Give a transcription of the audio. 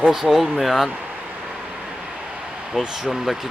Hoş olmayan pozisyondaki.